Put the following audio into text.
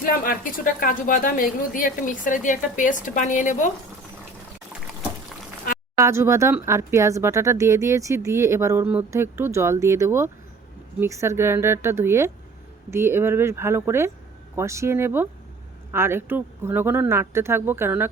আর কিছুটা কাজু বাদাম, এগুলো দিয়ে একটা মিক্সারে দিয়ে একটা পেস্ট বানিয়ে নেব। কাজু বাদাম আর পেঁয়াজ বাটাটা দিয়ে দিয়েছি। দিয়ে এবার ওর মধ্যে একটু জল দিয়ে দেবো। মিক্সার গ্রাইন্ডারটা ধুয়ে দিয়ে এবার বেশ ভালো করে কষিয়ে নেব। আর একটু ঘন ঘন নাড়তে থাকবো, কেননা।